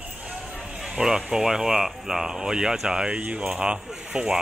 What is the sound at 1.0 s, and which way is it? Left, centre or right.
Speech, centre.